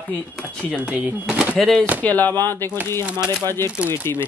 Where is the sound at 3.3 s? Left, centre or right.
Left.